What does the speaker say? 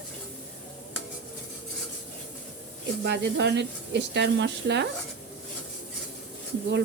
বাজে ধরনের স্টার মশলা, গোল।